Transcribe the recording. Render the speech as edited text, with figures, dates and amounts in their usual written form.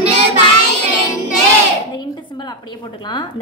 இந்த into simple அப்படியே போட்டுக்கலாம்.